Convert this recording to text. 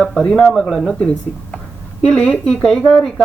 ಪರಿಣಾಮಗಳನ್ನು ತಿಳಿಸಿ. ಇಲ್ಲಿ ಈ ಕೈಗಾರಿಕಾ.